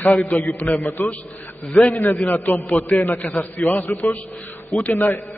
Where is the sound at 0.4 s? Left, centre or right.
Left.